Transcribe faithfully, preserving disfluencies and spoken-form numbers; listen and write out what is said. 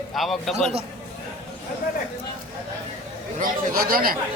આવક ડબલ. રમશે જોજો ને.